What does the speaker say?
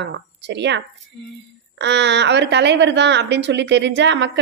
சரியா? அவர் தலைவர் தான் அப்படின்னு சொல்லி தெரிஞ்சா மக்கள்.